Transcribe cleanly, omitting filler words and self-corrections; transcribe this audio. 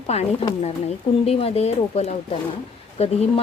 पाणी थांबणार नाही. कुंडीमध्ये रोपं लावताना कधीही.